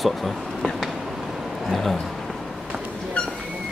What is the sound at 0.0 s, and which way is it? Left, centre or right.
Speech, centre.